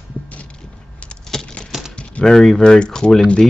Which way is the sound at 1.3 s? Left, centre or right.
Centre.